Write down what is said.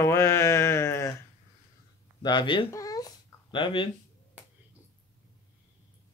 Ouais. David? David?